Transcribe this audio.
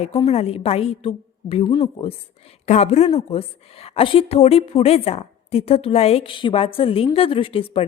बायको म्हणाली, बाई तू भिवू नकोस, घाबरू नकोस, अशी थोडी पुढे जा, तिथं तुला एक शिवाचं लिंग दृष्टीस पडेल.